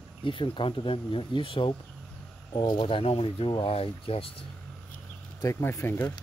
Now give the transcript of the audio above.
If you encounter them, you use soap, or what I normally do, I just take my finger.